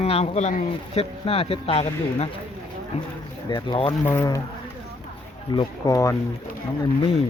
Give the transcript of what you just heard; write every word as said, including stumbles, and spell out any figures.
งามเขากำลังเช็ดหน้าเช็ดตากันอยู่นะ แดดร้อนเมอ หลบก่อนน้องเอมมี่